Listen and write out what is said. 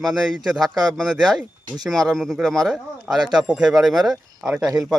মানে ইটে ধাক্কা মানে দেয়, ঘুষি মারার মতন করে মারে, আর একটা পোখে বাড়ি মারে, আর একটা হেল্পার।